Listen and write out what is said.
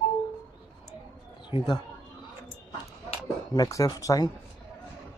See the MagSafe sign.